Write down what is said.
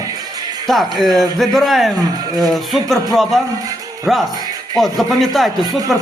Так, вибираємо суперпроба. Раз. От, запам'ятайте, супер.